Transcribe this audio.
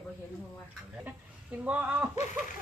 บ่เห็นหัว กินบ่เอา